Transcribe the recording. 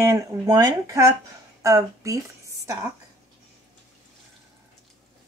And 1 cup of beef stock.